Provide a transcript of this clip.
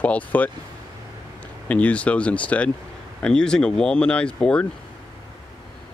12 foot and use those instead. I'm using a Wolmanized board.